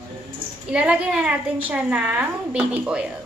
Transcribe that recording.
Ilalagay na natin siya ng baby oil.